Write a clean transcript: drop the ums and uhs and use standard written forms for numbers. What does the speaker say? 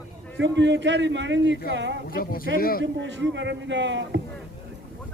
전부 요 자리 많으니까 앞으로 자리 좀 보시기 바랍니다.